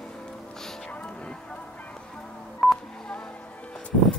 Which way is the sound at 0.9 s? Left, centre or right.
Left.